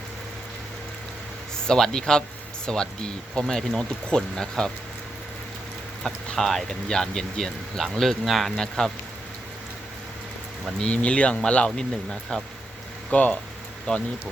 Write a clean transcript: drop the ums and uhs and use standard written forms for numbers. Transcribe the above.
สวัสดีครับ สวัสดีพ่อแม่พี่น้องทุกคนนะครับ ทักทายกันยามเย็นๆหลังเลิกงานนะครับ วันนี้มีเรื่องมาเล่านิดหนึ่งนะครับ ก็ตอนนี้ผม